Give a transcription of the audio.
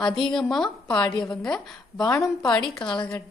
அதிகமாக பாடியவங்க. வானம்பாடி காலகட்டம்.